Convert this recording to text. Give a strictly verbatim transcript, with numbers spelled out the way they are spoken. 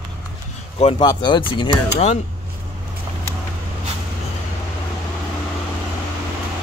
Go ahead and pop the hood so you can hear it run.